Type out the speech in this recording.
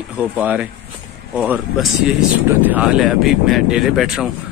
हो पा रहे। और बस यही सूरत हाल है। अभी मैं डेरे बैठ रहा हूँ।